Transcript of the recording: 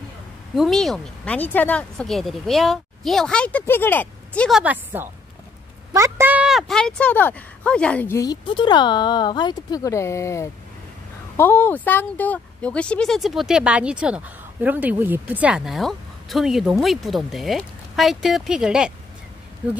요미요미 12,000원 소개해드리고요. 얘 화이트 피글렛 찍어봤어. 맞다! 8,000원. 야, 얘 이쁘더라. 화이트 피글렛. 어우, 쌍두. 요거 12cm 포트에 12,000원. 여러분들 이거 예쁘지 않아요? 저는 이게 너무 이쁘던데. 화이트 피글렛. 여기.